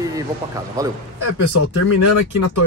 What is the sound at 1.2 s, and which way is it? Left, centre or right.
Speech, left.